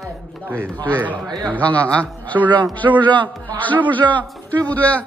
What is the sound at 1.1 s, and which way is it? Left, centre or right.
Speech, left.